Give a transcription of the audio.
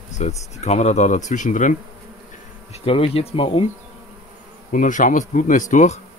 So, jetzt die Kamera da dazwischen drin. Ich stelle euch jetzt mal um und dann schauen wir das Brutnest durch.